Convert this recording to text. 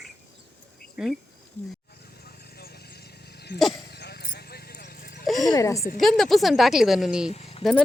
हं? लय भारी असते. गंध पुसून टाकली धनुनी. धनु.